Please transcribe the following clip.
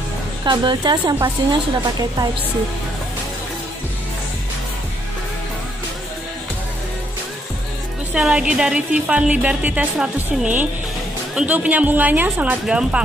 Kabel cas yang pastinya sudah pakai Type-C. Bagusnya lagi dari Vivan Liberty T100 ini, untuk penyambungannya sangat gampang.